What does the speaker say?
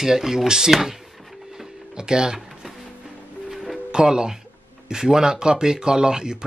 Here you will see, okay, color. If you want to copy color, you